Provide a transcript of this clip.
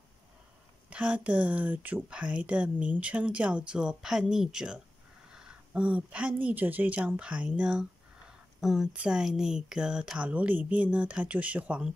它的主牌的名称叫做叛逆者。叛逆者这张牌呢，在那个塔罗里面呢，它就是皇。